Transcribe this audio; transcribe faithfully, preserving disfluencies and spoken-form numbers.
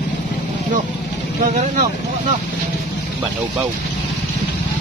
No. No, no, no. Balaw-baw.